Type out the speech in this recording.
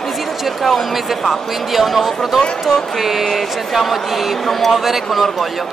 Acquisito circa un mese fa, quindi è un nuovo prodotto che cerchiamo di promuovere con orgoglio.